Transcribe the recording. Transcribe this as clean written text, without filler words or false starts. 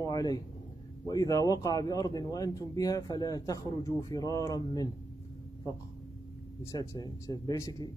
عليه، وإذا وقع بأرض وأنتم بها فلا تخرجوا فرارا منه. فقط. He said basically.